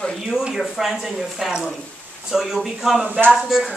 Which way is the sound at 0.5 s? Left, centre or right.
Centre.